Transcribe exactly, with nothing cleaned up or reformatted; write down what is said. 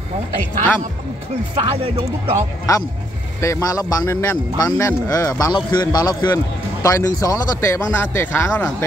ลองเตะซ้ายมาคืนซ้ายเลยโดนทุกดอก อ้ำเตะมาแล้วบังแน่นๆบังแน่นเออบังแล้วคืนบังแล้วคืนต่อยหนึ่งสองแล้วก็เตะบังนาเตะขาเขาน่ะเตะ